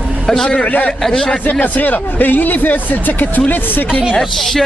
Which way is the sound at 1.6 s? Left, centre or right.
Left.